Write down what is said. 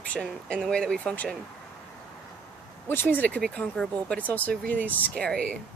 In the way that we function. Which means that it could be conquerable, but it's also really scary.